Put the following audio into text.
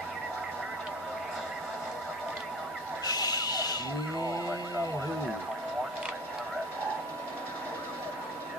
Shit.